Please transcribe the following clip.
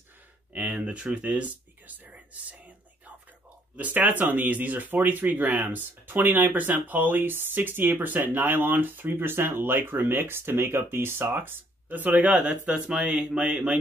And the truth is, because they're insanely comfortable. The stats on these are 43 grams, 29% poly, 68% nylon, 3% lycra mix to make up these socks. That's what I got. That's my